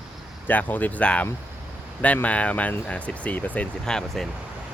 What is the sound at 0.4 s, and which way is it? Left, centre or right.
Speech, left.